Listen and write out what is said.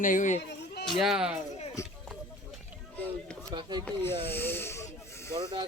নেই ওই ইয়া তো বাসায় কি বড়টা।